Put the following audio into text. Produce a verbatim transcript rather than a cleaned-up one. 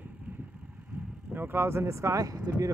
No clouds in the sky. It's a beautiful.